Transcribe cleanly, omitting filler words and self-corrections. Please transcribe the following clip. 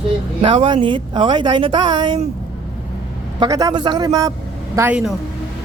Na one hit. Okay, dyno time! Pagkatapos ng remap, dyno.